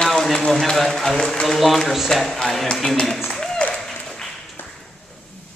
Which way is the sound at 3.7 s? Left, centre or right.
Centre.